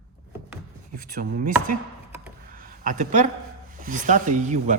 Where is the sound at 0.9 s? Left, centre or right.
Right.